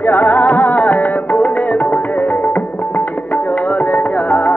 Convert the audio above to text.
যায়, ভুলে ভুলে দিন চলে যায়।